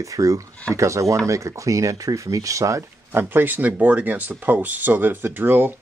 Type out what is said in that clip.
Through, because I want to make a clean entry from each side. I'm placing the board against the post so that if the drill